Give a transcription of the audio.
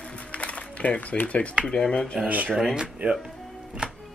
Okay, so he takes 2 damage and a strain. Yep.